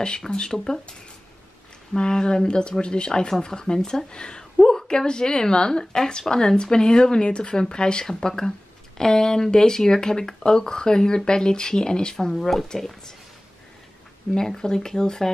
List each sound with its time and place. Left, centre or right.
0.5 s speech: left
2.0 s speech: left
12.3 s speech: centre
14.3 s speech: centre